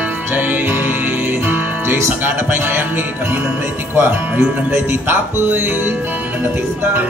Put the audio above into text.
Jay sagana pay nga ayan mi, kabilan da iti kwa, ayunan da iti tapoy, kabilan da iti utang.